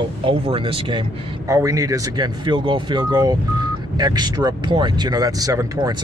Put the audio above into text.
Over in this game. All we need is, again, field goal, field goal, extra point. You know, that's 7 points.